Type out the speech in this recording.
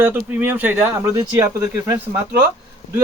এত প্রিমিয়াম শাড়িটা আমরা দিচ্ছি আপনাদেরকে ফ্রেন্ডস মাত্র।